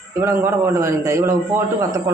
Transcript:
இவ்வளவு கூட போட்டு இந்த இவ்வளவு போட்டு வத்த.